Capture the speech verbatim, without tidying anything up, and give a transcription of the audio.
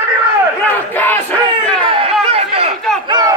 Roccasecca!